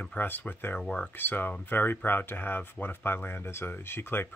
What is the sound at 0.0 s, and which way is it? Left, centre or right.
Speech, left.